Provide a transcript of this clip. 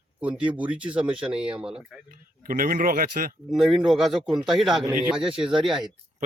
कोणतीही बुरीची समस्या नाही आहे आम्हाला. किंवा नवीन रोगाचं? नवीन रोगाचा कोणताही डाग नाही. माझ्या शेजारी आहेत.